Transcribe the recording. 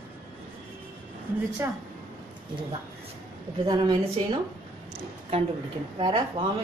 புரிஞ்சிச்சா? இதுதான். இப்படிதான் நம்ம என்ன செய்யணும், கண்டுபிடிக்கணும். வேற வாம.